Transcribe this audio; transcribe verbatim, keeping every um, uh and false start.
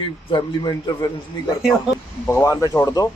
Family में interference नहीं करता। भगवान पे छोड़ दो।